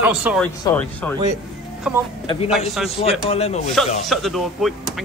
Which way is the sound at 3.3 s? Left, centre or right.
Left.